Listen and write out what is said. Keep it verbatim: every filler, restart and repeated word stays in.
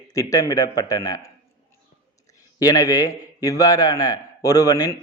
திட்டமிடப்பட்டன. எனவே இவ்வாறான ஒருவனின்.